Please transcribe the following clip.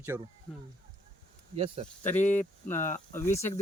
विचारू. Yes sir. तरी 20 एक.